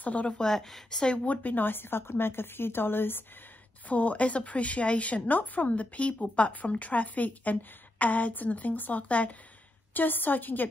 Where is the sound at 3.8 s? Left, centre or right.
Left.